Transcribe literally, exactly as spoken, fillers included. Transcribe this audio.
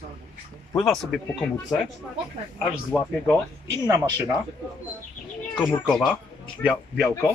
Pływa sobie po komórce, aż złapie go inna maszyna komórkowa, białko.